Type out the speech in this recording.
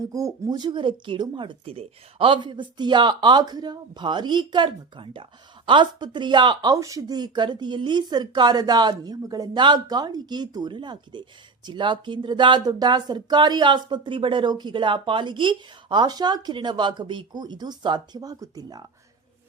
ಮುಜುಗರಕ್ಕೀಡು ಮಾಡುತ್ತಿದೆ. ಅವ್ಯವಸ್ಥೆಯ ಆಗರ, ಭಾರೀ ಕರ್ಮಕಾಂಡ. ಆಸ್ಪತ್ರೆಯ ಔಷಧಿ ಖರೀದಿಯಲ್ಲಿ ಸರ್ಕಾರದ ನಿಯಮಗಳನ್ನ ಗಾಳಿಗೆ ತೂರಲಾಗಿದೆ. ಜಿಲ್ಲಾ ಕೇಂದ್ರದ ದೊಡ್ಡ ಸರ್ಕಾರಿ ಆಸ್ಪತ್ರೆ ಬಡ ರೋಗಿಗಳ ಪಾಲಿಗೆ ಆಶಾಕಿರಣವಾಗಬೇಕು, ಇದು ಸಾಧ್ಯವಾಗುತ್ತಿಲ್ಲ.